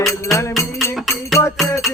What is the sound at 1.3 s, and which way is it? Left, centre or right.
Music, left.